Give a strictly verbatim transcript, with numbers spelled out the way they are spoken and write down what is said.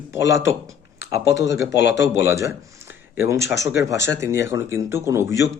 পলাতক, আপাতত তাকে পলাতক বলা যায় এবং শাসকের ভাষায় তিনি এখনও কিন্তু কোনো অভিযোগ।